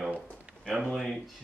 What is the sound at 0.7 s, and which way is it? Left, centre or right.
Speech, centre.